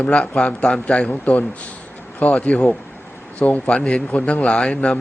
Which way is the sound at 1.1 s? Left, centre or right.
Left.